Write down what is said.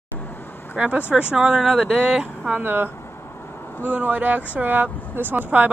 Grandpa's first northern of the day on the blue and white X-Rap. This one's probably